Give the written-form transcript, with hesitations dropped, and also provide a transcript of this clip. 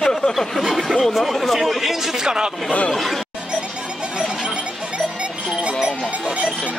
お、なるほどなるほど。演出かなと思った。